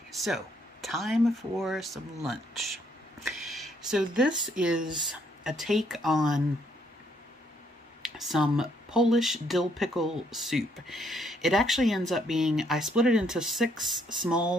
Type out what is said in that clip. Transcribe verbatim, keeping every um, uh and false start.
So, time for some lunch. So this is a take on some Polish dill pickle soup. It actually ends up being, I split it into six small